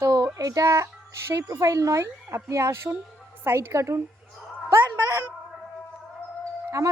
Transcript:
তো এটা সেই প্রোফাইল নয়, আপনি আসুন, সাইড কাটুন, বানান বানান। আমার।